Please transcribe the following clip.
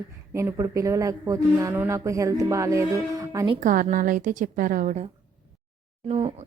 నేను ఇప్పుడు పిలవలేకపోతున్నాను, నాకు హెల్త్ బాగాలేదు అని కారణాలు అయితే చెప్పారు ఆవిడ. నేను.